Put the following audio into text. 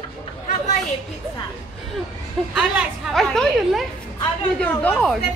Hawaii pizza. I like Hawaii. I thought you left with your dog.